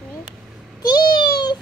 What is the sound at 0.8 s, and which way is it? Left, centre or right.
Cat, left.